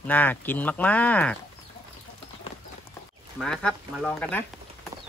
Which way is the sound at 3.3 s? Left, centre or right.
Centre.